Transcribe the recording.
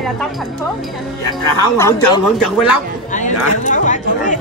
Là tông thành phố vậy hả? Dạ, không, Hưởng Trần Vlog. Dạ.